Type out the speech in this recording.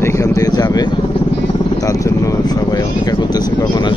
এখান দিয়ে যাবে, তার জন্য সবাই অপেক্ষা করতেছে কখন আসবে।